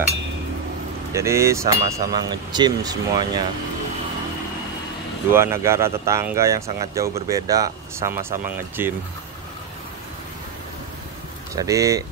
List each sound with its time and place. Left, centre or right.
1.1 s speech: centre
5.3 s speech: centre
11.5 s speech: centre